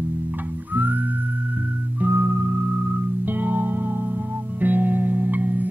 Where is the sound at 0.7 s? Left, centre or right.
Right.